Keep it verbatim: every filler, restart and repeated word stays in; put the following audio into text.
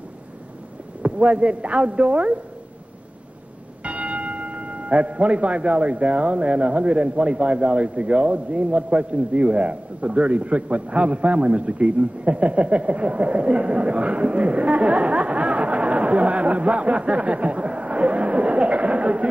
Was it outdoors? That's twenty-five dollars down and a hundred and twenty-five dollars to go. Gene, what questions do you have? It's a dirty trick, but how's the family, Mister Keaton? Jim ad-libbed that one. Mister